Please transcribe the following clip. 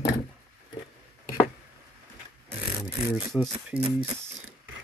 And here's this piece.